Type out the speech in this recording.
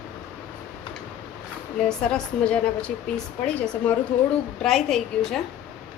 એટલે સરસ મજાના પછી પીસ પડી જશે. મારું થોડુંક ડ્રાય થઈ ગયું છે.